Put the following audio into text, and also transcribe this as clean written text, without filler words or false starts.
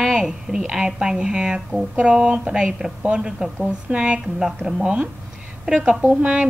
រីឯបញ្ហាគូគ្រងប្តីប្រពន្ធឬក៏គូស្នេហ៍កំឡោះក្រមុំឬក៏ពុះម៉ែ។